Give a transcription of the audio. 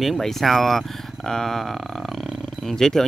Miếng 7 sao giới thiệu.